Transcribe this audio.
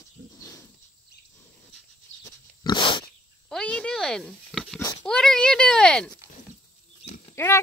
What are you doing? What are you doing? You're not